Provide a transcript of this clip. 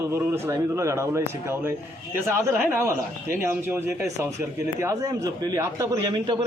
बरोबरच आम्ही तुला घडवलंय, शिकवलंय, त्याचा आदर आहे ना आम्हाला. त्यांनी आमच्यावर जे काही संस्कार केले ते आजही आम्ही जपलेले, आत्तापर्यंत या मिनिटापर्यंत.